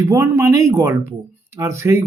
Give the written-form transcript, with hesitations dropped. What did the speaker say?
জীবন মানেই গল্প, আর সেই।